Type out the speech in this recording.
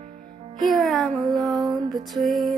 Here I'm alone between.